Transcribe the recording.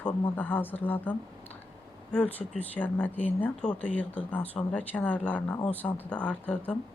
Formada hazırladım. Ölçü düz gəlmədiyindən tortu yığdıqdan sonra kənarlarına 10 sm da artırdım.